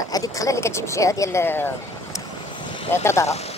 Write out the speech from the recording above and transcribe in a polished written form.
هذه الدخلة اللي كتجي من الجهة ديال الدرداره.